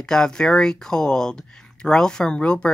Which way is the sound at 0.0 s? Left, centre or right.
Centre.